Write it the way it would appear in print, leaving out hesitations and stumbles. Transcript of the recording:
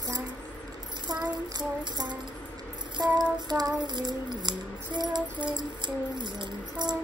Class, time for class. Bells are ringing, children singing, time.